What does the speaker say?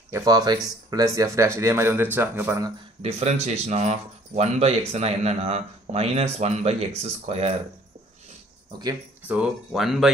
F of x plus f dash இதே மாதிரி வந்துருச்சா? இங்கே பாருங்கள், differentiation of one by எக்ஸ்னா என்னன்னா minus one by x square. Okay, so one by